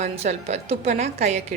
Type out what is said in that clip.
ಒಂದು ಸ್ವಲ್ಪ ತುಪ್ಪನ ಕಾಯಕ್ಕೆ.